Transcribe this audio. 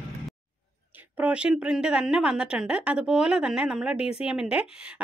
പ്രോഷ്യൻ print തന്നെ വന്നിട്ടുണ്ട്. അതുപോലെ തന്നെ നമ്മൾ DCMന്റെ.